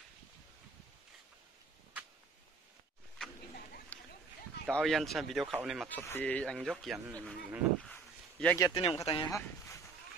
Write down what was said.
Da·o ian cha video ka·oni matchote angjok ian. Ia gate-ni ong·katangaha.